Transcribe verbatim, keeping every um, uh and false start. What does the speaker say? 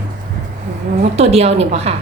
อ๋อตัวเดียวนี่บ่ค่ะ